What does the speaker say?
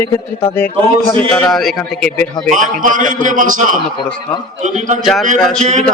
সেক্ষেত্রে তাদের কিভাবে তারা এখান থেকে বের হবে, এটা কিন্তু একটা খুবই গুরুত্বপূর্ণ প্রশ্ন, যার সুবিধা।